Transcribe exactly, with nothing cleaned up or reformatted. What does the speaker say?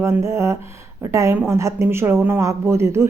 ಒಂದು ಟೈಮ್ ಒಂದು ಹತ್ತು ನಿಮಿಷ ಒಳಗೂ ನಾವು ಆಗ್ಬೋದು ಇದು.